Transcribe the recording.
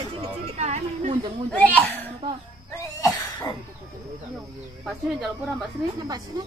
Cilik-cilik kae. Munjeng-munjeng ngono to. Mbak Sri njaluk pura Mbak Sri. Mbak Sri.